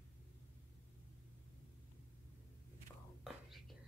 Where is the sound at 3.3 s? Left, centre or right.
Centre.